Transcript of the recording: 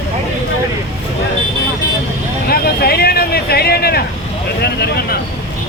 నాకు సైడ్.